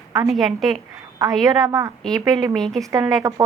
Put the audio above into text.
అని అంటే, అయ్యో రామా, ఈ పెళ్ళి మీకు ఇష్టం లేకపో.